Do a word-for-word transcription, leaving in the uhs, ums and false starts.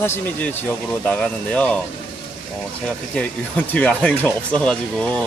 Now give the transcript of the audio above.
토사시미즈 지역으로 나가는데요. 어, 제가 그렇게 일본 팀에 아는 게 없어가지고.